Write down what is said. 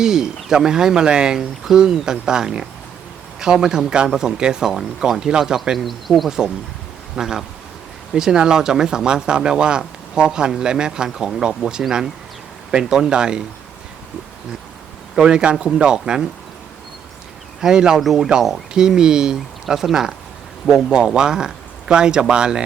ที่จะไม่ให้แมลงผึ้งต่างๆเนี่ย เข้ามาทำการผสมเกสรก่อนที่เราจะเป็นผู้ผสม นะครับ มิฉะนั้นเราจะไม่สามารถทราบได้ว่าพ่อพันธุ์และแม่พันธุ์ของดอกบัวชนิดนั้น เป็นต้นใด โดยในการคุมดอกนั้น ให้เราดูดอกที่มีลักษณะ บ่งบอกว่าใกล้จะบานแล้ว